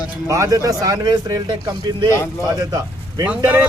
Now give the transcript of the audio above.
బాధ్యత సాన్వేస్ రైల్టెక్ కంపెనీ బాధ్యత. వెంటనే.